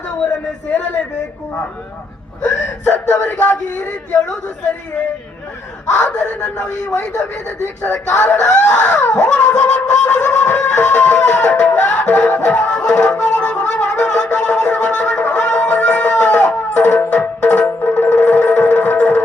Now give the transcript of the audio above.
ಊರನ್ನೇ ಸೇರಲೇಬೇಕು. ಸತ್ತವರಿಗಾಗಿ ಈ ರೀತಿ ಅಳುವುದು ಸರಿಯೇ? ಆದರೆ ನನ್ನ ಈ ವೈದ್ಯವೇದ ದೀಕ್ಷೆಯ ಕಾರಣ.